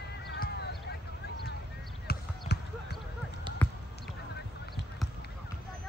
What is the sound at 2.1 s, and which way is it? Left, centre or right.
Basketball bounce, left.